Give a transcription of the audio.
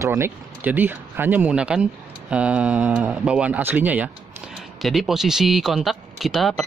Elektronik, jadi hanya menggunakan bawaan aslinya ya. Jadi posisi kontak kita.